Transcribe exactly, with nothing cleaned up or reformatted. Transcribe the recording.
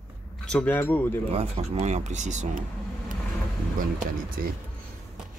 Ils sont bien beaux au débat. Ouais, franchement, et en plus, ils sont de bonne qualité.